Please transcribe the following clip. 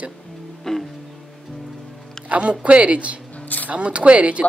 Amukwereke, amutwereke.